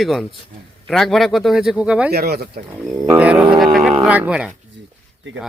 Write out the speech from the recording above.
গঞ্জ। ট্রাক ভাড়া কত হয়েছে খোকা ভাই? 13,000 টাকা। 13,000 টাকা ট্রাক ভাড়া। জি, ঠিক আছে।